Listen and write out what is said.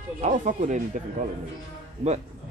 I would fuck with it in a different color, maybe. But.